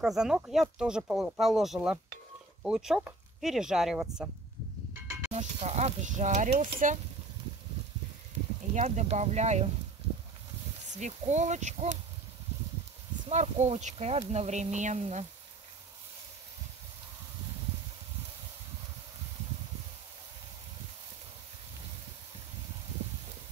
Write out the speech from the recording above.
Казанок я тоже положила лучок пережариваться. Немножко обжарился. Я добавляю свеколочку с морковочкой одновременно.